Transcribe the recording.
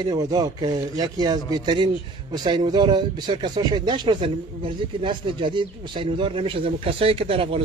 اودا که یکی از بهترین حسین اودا را بسیار کسا شاید نشناسن، برای که نسل جدید حسین اودا را نمی‌شناسن. کسایی که در.